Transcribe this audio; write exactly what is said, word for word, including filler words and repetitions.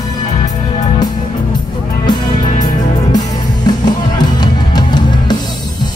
(no speech)